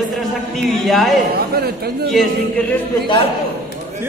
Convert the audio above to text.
Otras actividades y eso hay que respetarlo.